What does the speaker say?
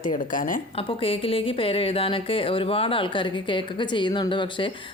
എടുക്കാനേ. അപ്പോൾ കേക്കിലേക്ക് പേരെഴുതാനൊക്കെ ഒരുപാട് ആൾക്കാർക്ക് കേക്കൊക്കെ ചെയ്യുന്നുണ്ട്. പക്ഷേ